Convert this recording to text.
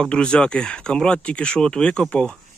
Так, друзяки, камрад тільки що от викопав.